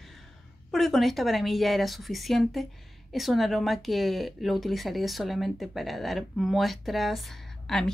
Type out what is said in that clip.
Porque con esta para mí ya era suficiente. Es un aroma que lo utilizaré solamente para dar muestras a mis